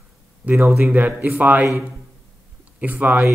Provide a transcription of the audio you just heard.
denoting that if I